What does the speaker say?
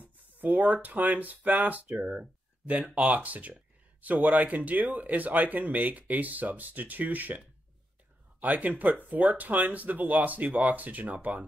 4 times faster than oxygen. So what I can do is I can make a substitution. I can put 4 times the velocity of oxygen up on